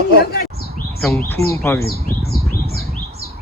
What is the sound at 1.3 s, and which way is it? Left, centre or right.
Speech, centre.